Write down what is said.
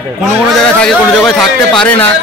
কোনো কোনো জায়গায় থাকে, কোনো জায়গায় থাকতে পারে না।